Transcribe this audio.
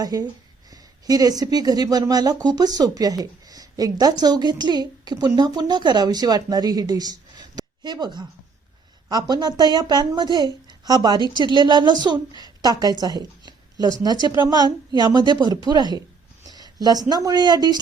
आहे. ही रेसिपी घरी बनवायला खूपच सोपी आहे. एकदा चव घेतली की पुन्हा पुन्हा करावीशी वाटणारी ही डिश. हे बघा, आपण आता या पॅनमध्ये हा बारीक चिरलेला लसूण टाकायचा आहे. लसणाचे प्रमाण यामध्ये भरपूर आहे. लसणामुळे या डिश.